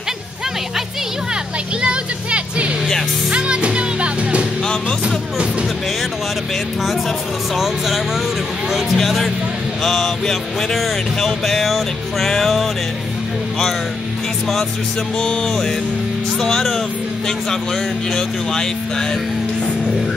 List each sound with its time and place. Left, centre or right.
1.8 s music: right
7.5 s speech: centre
15.4 s speech: centre
18.1 s speech: centre